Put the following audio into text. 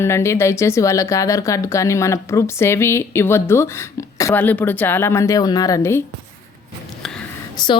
ఉండండి. దయచేసి వాళ్ళకి ఆధార్ కార్డు కానీ మన ప్రూఫ్స్ ఏవి ఇవ్వద్దు. వాళ్ళు ఇప్పుడు చాలామందే ఉన్నారండి. సో.